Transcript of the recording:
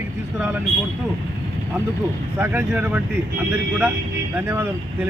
తీసుకురావాలని కోరుతూ అందుకు సహకరించినటువంటి అందరికీ కూడా ధన్యవాదాలు.